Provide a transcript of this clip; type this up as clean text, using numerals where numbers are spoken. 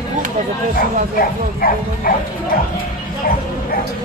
Kurwa, za pierwszym razem zrobił.